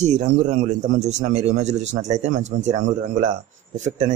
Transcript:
రంగు రంగులు ఇంతకుముందు చూసిన మీరు ఇమేజ్లో చూసినట్లయితే మంచి మంచి రంగుల రంగుల ఎఫెక్ట్ అనేది.